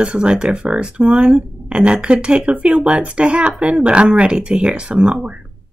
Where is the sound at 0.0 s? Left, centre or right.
Centre.